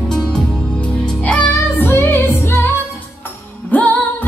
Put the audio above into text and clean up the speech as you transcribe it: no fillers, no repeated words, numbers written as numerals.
As we slept the